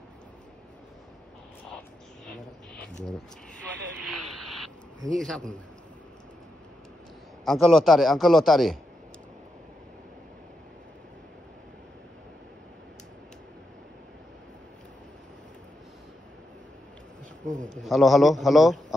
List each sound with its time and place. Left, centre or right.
5.1 s a man's voice: centre
7.4 s a man's voice: centre
17.6 s a man's voice: centre